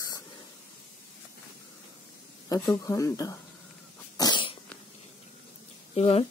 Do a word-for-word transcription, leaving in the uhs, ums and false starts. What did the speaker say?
এত ঘন্টা। এবার।